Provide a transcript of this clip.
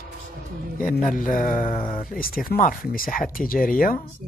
لأن الاستثمار في المساحات التجارية.